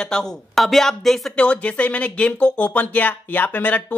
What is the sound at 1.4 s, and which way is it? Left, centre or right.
Speech, centre.